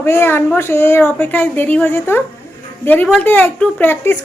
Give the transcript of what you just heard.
কবে আনবো সে অপেক্ষায় দেরি হয়ে যেত। দেরি বলতে একটু প্র্যাকটিস।